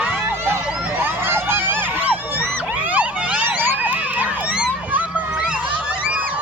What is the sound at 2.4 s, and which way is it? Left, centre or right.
Police car, right.